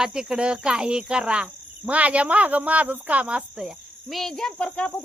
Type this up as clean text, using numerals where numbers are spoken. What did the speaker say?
तिकडं काही करा, माझ्या माग माझंच काम असतं. मी जम्पर कापत.